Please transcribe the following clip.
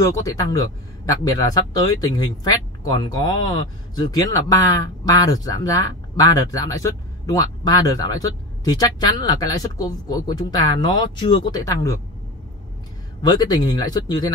Có thể tăng được. Đặc biệt là sắp tới tình hình Fed còn có dự kiến là ba đợt giảm giá, ba đợt giảm lãi suất, đúng không ạ? Ba đợt giảm lãi suất thì chắc chắn là cái lãi suất của chúng ta nó chưa có thể tăng được với cái tình hình lãi suất như thế này.